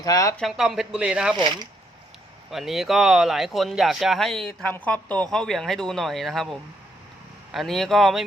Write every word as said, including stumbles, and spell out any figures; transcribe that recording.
ครับช่างต้อมเพชรบุรีนะครับผม วันนี้ก็หลายคนอยากจะให้ทำครอบโตข้อเหวี่ยงให้ดูหน่อยนะครับผม อันนี้ก็ไม่